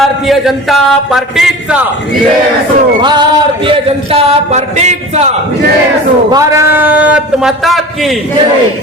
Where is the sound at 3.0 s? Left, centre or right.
Centre.